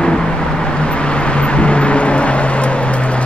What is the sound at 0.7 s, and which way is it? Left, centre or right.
Vehicle, left.